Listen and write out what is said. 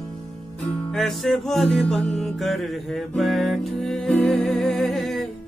ऐसे भोले बनकर है बैठे।